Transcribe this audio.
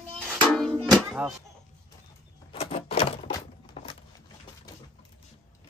हाँ।